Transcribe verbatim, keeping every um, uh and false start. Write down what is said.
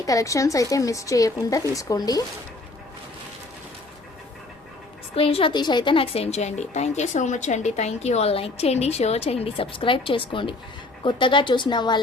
Collections అయితే miss చేయకుండా తీసుకోండి. స్క్రీన్ షాట్ తీసి అయితే నాకు సెండ్ చేయండి. Thank you so much అండి. Thank you all. Like చేయండి, షేర్ చేయండి, సబ్స్క్రైబ్ చేసుకోండి. కొత్తగా చూసిన వాళ్ళు.